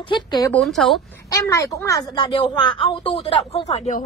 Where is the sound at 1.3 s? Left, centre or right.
Centre.